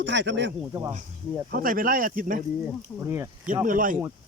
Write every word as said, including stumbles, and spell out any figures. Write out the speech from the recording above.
ถ่ายทำเร็ว หูจะว่า เขาใส่ไปไล่อาทิตย์ไหม ดี เย็ดมือร้อย